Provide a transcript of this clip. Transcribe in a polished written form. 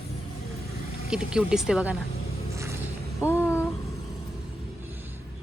किती क्यूट दिसते बघा ना. ओ.